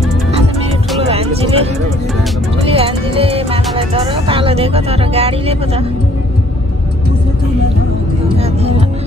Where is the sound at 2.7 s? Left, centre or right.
Right.